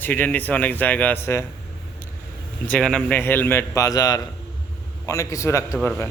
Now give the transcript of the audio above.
সিটের নিচে অনেক জায়গা আছে, যেখানে আপনি হেলমেট, বাজার অনেক কিছু রাখতে পারবেন।